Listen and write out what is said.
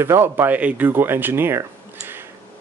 Developed by a Google engineer.